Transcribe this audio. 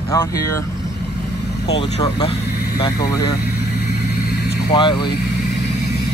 Out here, pull the truck back over here. Just quietly.